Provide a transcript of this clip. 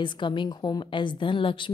Is coming home as Dhanlakshmi.